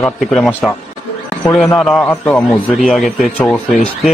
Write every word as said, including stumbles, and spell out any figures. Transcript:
がってくれました。これなら、あとはもうずり上げて調整して、